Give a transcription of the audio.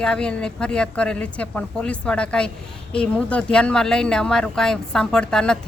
આવીને ફરિયાદ કરેલી છે, પણ પોલીસવાળા કાંઈ એ મુદ્દો ધ્યાનમાં લઈને અમારું કાંઈ સાંભળતા નથી.